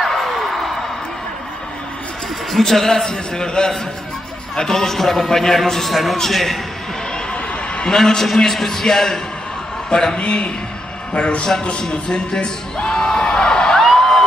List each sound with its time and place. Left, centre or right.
0.0 s a sound: centre
2.5 s a man's voice: centre
3.1 s a man's voice: centre
7.9 s a man's voice: centre
10.1 s a man's voice: left
11.9 s a sound: left